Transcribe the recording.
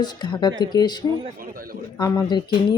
ঢাকা থেকে এসে আমাদেরকে নিয়ে।